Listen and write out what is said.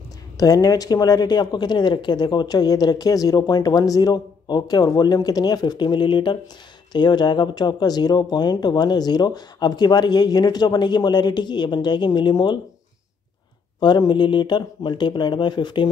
तो NaOH की molarity आपको कितनी दे रखी है, देखो बच्चों ये दे रखी है 0.10, ओके, और वॉल्यूम कितनी है 50 मिलीलीटर, तो ये हो जाएगा बच्चों आपका 0.10। अब की बार ये यूनिट जो बनेगी मोलैरिटी की, ये बन जाएगी millimole per millilitre multiplied by 50।